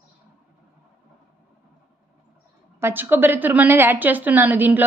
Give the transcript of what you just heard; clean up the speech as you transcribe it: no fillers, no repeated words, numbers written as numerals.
పచ్చి కొబ్బరి తురుము అనేది యాడ్ చేస్తున్నాను దీంట్లో.